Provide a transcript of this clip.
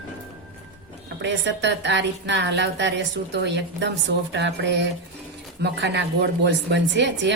આપણે સતત આ રીતના હલાવતા રહેશું તો એકદમ સોફ્ટ આપણે મખાના ગોળ બોલ્સ બનશે. જે.